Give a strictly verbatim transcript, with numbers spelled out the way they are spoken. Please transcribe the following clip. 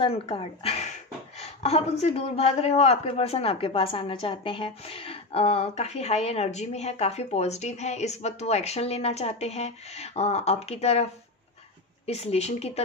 Sun card, आप उनसे दूर भाग रहे हो, आपके पर्सन आपके पास आना चाहते हैं। काफ़ी हाई एनर्जी में है, काफ़ी पॉजिटिव है। इस वक्त वो एक्शन लेना चाहते हैं आ, आपकी तरफ, इस रिलेशन की तरफ।